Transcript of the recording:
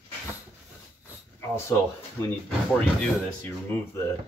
Also, before you do this, you remove the